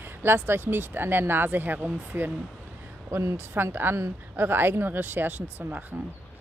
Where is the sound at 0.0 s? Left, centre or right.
Right.